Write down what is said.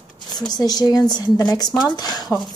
For Sagittarians in the next month of